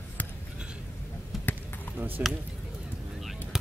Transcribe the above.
You want to sit here?